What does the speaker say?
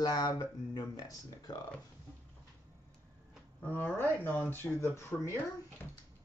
Namestnikov. All right, and on to the Premier.